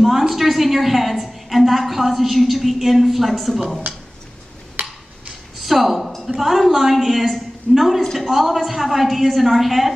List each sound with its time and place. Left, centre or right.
0.0 s a woman's voice: centre
4.8 s tick-tock: right
5.6 s a sound: centre
6.2 s a woman's voice: centre